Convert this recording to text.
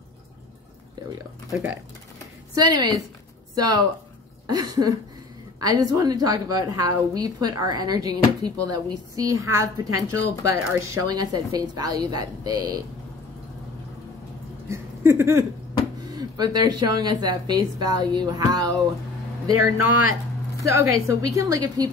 There we go. Okay. So anyways, I just wanted to talk about how we put our energy into people that we see have potential, but are showing us at face value that they... But they're showing us at face value how they're not. So, okay, so we can look at people.